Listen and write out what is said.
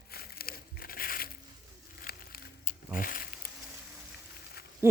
เอา